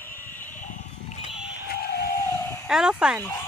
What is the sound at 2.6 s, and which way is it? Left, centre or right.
Speech, centre.